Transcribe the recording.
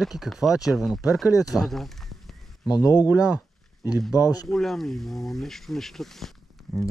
Каква е, червеноперка ли е това? Да, да. Ма много голяма. Или баушка? По-голями има, ама нещо не щат.